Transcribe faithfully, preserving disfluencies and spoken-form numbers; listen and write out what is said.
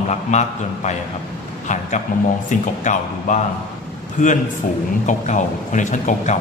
รักมากเกินไปครับหันกลับมามองสิ่งเก่าๆดูบ้างเพื่อนฝูงเก่าๆ connection เก่า